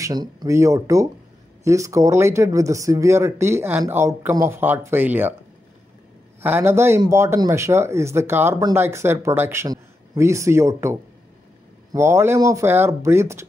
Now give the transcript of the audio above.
VO2, is correlated with the severity and outcome of heart failure. Another important measure is the carbon dioxide production, VCO2. Volume of air breathed